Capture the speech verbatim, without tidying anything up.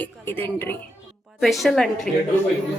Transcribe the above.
ಇದು entry, special entry.